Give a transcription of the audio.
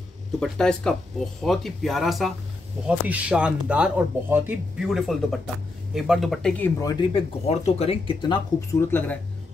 दुपट्टा इसका बहुत ही प्यारा सा, बहुत ही शानदार और बहुत ही ब्यूटीफुल दुपट्टा। एक बार दुपट्टे की एम्ब्रॉयडरी पे गौर तो करें, कितना खूबसूरत लग रहा है।